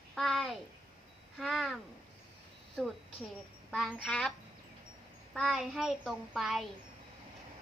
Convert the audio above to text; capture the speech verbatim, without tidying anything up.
ป้าย ห้าม สุดเขตบังคับ ป้ายให้ตรงไป